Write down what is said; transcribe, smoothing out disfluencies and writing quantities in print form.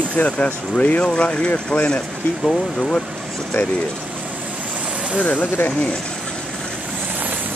Tell if that's real right here playing that keyboard or what that is. Look at that hand.